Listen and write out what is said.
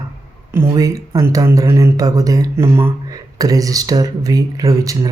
Movie ಅಂತ ಅಂದರೆ ನೆನಪಾಗೋದೇ ನಮ್ಮ crazy star V Ravichandran.